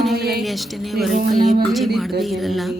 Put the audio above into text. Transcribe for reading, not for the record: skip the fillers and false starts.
ಮನೆಗಳಲ್ಲಿ ಅಷ್ಟೇ ವರಲ್ಕಲ್ಲಿಗೆ ಪೂಜೆ ಮಾಡದೇ ಇರಲ್ಲ.